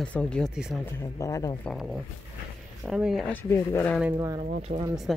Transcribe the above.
So guilty sometimes, but I don't follow. I mean, I should be able to go down any line I want to. I'm the same.